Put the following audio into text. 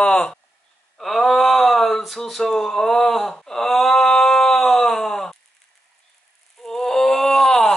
Oh, dat voelt zo. Oh, oh. Oh.